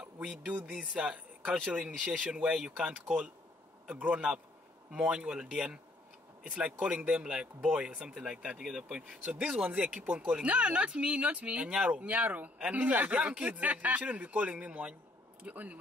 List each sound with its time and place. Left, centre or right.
0.0 s a man's voice: right
5.3 s speech: centre
6.4 s a man's voice: right
8.5 s speech: centre
9.2 s a man's voice: right